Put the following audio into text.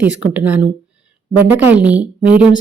తీసుకుంటున్నాను. బెండకాయల్ని మీడియం